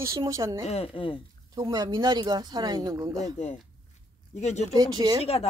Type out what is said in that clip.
심으셨네? 예, 예. 저 뭐야, 미나리가 살아있는 건가? 네, 네. 이게 이제 조금씩 씨가.